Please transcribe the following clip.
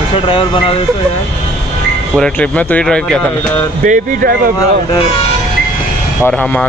अच्छा ड्राइवर बना देते हो यार। पूरे ट्रिप में तो ही ड्राइव किया था ना। Baby driver bro. और हम आ